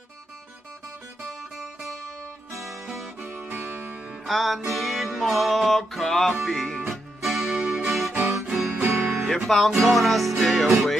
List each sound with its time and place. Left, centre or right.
2.5 s music: centre
3.3 s music: right
4.3 s music: centre
7.4 s music: centre
7.8 s music: centre
8.7 s music: right
9.3 s music: centre